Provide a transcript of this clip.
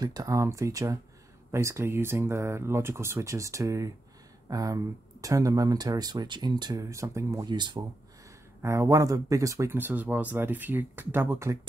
Click to arm feature, basically using the logical switches to turn the momentary switch into something more useful. One of the biggest weaknesses was that if you double clicked